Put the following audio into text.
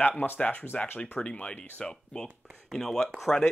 That mustache was actually pretty mighty, so, well, you know what? Credit.